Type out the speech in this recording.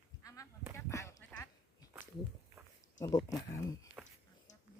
เอามาผมจะไป ดู ระบบน้ำ